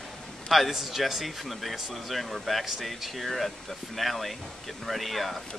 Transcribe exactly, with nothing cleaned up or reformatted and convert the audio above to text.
Hi, this is Jesse from The Biggest Loser, and we're backstage here at the finale, getting ready uh, for